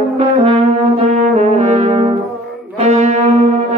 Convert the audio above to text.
(no speech)